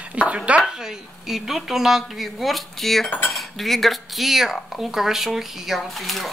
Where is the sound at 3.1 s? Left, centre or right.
Left.